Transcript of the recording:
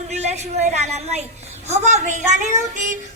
उडल्याशिवाय राहणार नाही. हवा वेगाने नव्हती.